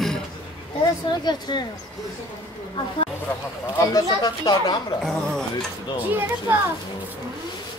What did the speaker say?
Dədə sonra götürərəm. Abla söhbət tutardı hamıra. Ciğeri bax.